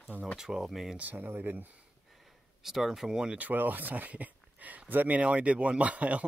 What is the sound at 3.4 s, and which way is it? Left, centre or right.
Speech, right.